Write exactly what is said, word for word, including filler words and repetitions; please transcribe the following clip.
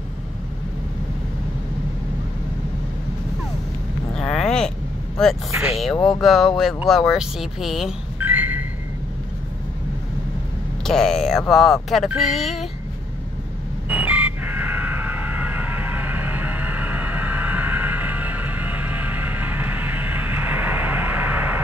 Alright, let's see. We'll go with lower C P. Okay, evolve Caterpie.